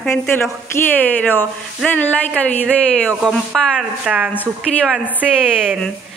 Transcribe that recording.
Gente, los quiero. Den like al video, compartan, suscríbanse.